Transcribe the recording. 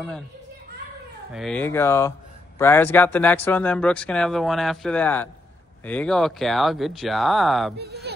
There you go. Briar's got the next one, then Brooke's going to have the one after that. There you go, Cal. Good job.